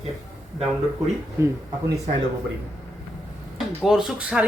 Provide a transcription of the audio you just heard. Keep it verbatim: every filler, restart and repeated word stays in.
App download কৰি হুম। আপুনি চাই ল'ব পাৰিব। গড়চুক চাৰি।